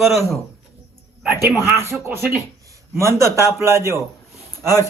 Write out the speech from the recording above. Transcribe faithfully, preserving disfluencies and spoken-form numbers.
કરો છો? બાટી હું હાસુ કોસલી. મન તો તાપ લાગ્યો હવે.